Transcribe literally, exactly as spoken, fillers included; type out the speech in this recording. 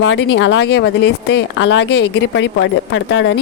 వాడిని అలాగే వదిలేస్తే అలాగే ఎగిరిపడి పడతాడని.